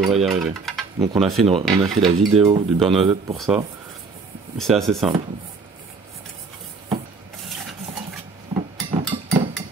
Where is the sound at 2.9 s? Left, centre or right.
Centre.